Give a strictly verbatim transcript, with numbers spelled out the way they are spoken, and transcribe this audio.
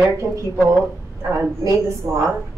American people uh, made this law.